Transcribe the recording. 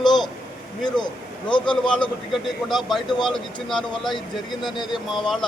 మీరు లోకల్ వాళ్లకు టికెట్ ఇవ్వకుండా బయట వాళ్ళకి ఇచ్చిన దానివల్ల ఇది జరిగిందనేది మా వాళ్ళ.